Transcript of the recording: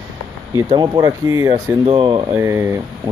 Y estamos por aquí haciendo.